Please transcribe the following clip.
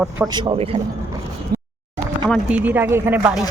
ফট সব এখানে। আমার দিদির আগে এখানে বাড়ি।